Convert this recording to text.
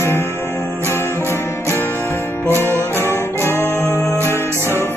Do all the works of